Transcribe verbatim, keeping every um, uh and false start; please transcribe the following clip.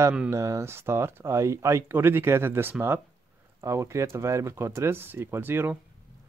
Can uh, start. I, I already created this map. I will create a variable called res equal zero.